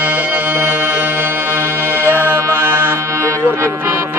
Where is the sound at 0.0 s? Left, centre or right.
Right.